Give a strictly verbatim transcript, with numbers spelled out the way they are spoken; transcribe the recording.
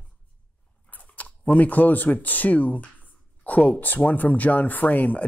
Let me close with two quotes, one from John Frame, a